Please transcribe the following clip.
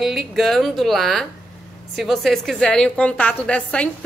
Ligando lá, se vocês quiserem o contato dessa empresa.